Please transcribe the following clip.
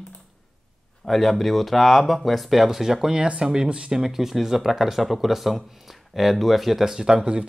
Aí ele abriu outra aba. O SPA você já conhece, é o mesmo sistema que utiliza para cadastrar a procuração do FGTS Digital. Inclusive.